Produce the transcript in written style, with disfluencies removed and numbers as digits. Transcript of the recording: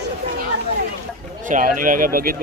श्रावणी काय काय बघित.